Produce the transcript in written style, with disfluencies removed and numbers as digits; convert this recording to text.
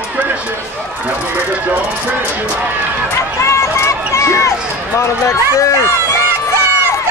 Finisher. Help him make a strong finisher. Yes. Come on, Alexis.